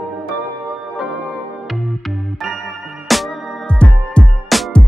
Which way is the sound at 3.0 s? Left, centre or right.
Centre.